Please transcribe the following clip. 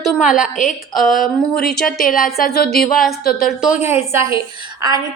तुम्हाला एक मोहरीच्या तेलाचा जो दिवा असतो तर तो घ्यायचा आहे आणि.